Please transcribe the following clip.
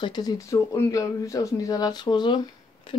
Der sieht so unglaublich süß aus in dieser Latzhose.